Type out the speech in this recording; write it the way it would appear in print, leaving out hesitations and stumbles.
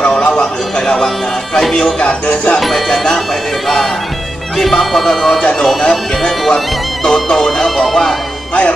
เราระวังหรือใครระวังนะใครมีโอกาสเดินทางไปจะนะไปเทพา ที่ปั๊มปตทจะโหน่งนะครับเขียนไว้ตัวโตๆนะบอกว่าให้